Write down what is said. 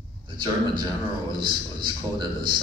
The German general was quoted as